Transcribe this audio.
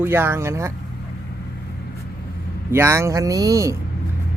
ยางกันฮะ ยางคันนี้